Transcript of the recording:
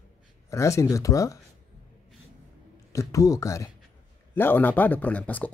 Racine de 3 de tout au carré. Là, on n'a pas de problème parce que.